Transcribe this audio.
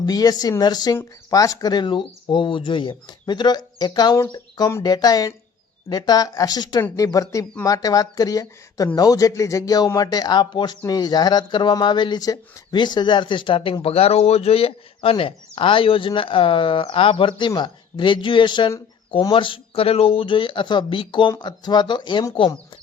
BSc nursing pass કરેલું હોવું જોઈએ. મિત્રો, એકાઉન્ટ કમ ડેટા આસિસ્ટન્ટની ભરતી માટે વાત કરીએ તો 9 જેટલી જગ્યાઓ માટે આ પોસ્ટની જાહેરાત કરવામાં આવેલી છે. 20,000થી સ્ટાર્ટિંગ પગાર હોવો જોઈએ અને આ ભરતીમાં ગ્રેજ્યુએશન કોમર્સ કરેલું હોવું જોઈએ અથવા બીકોમ અથવા તો એમકોમ.